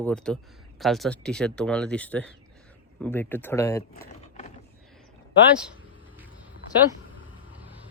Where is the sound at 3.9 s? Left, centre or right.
Left.